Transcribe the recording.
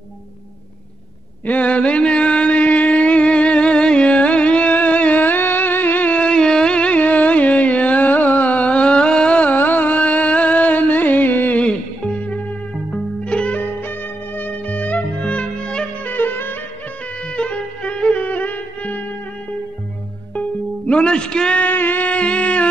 يا ليل يا ليل يا ليل نشكي.